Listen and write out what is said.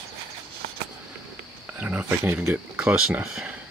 I don't know if I can even get close enough.